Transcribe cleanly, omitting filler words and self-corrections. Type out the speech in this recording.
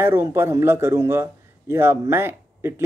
रोम पर हमला करूंगा या मैं इटली।